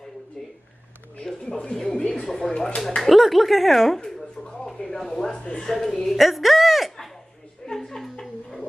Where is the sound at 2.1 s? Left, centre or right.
Centre.